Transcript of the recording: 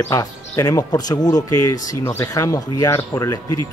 Paz. Tenemos por seguro que si nos dejamos guiar por el Espíritu